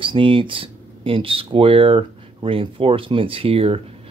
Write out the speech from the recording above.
Inch square reinforcements here.